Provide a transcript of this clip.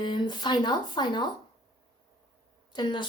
Final, final. Ten nasz.